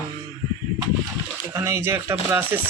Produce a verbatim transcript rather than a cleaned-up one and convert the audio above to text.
এখানে এই যে একটা ব্রাশের।